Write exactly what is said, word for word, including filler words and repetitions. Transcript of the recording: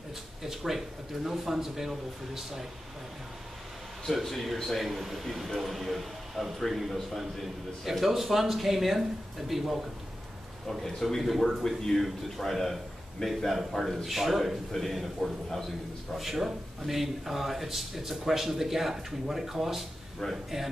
It's, it's great, but there are no funds available for this site right now. So, so you're saying that the feasibility of, of bringing those funds into this site? If those funds came in, that'd be welcomed. Okay, so we could work with you to try to make that a part of this Sure. project, to put in affordable housing in this project? Sure. I mean, uh, it's, it's a question of the gap between what it costs Right. and